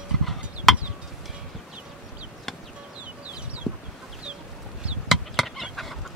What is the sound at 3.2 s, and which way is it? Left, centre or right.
Chicken, right.